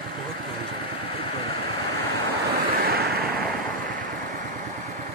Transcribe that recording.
बहुत प्यारी जगह है, बहुत प्यारी जगह है।